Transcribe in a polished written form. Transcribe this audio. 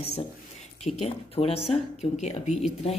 लहसुन, ठीक है, थोड़ा सा, क्योंकि अभी इतना।